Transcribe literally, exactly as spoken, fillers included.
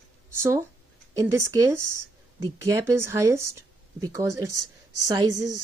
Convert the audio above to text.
So in this case the gap is highest because its size is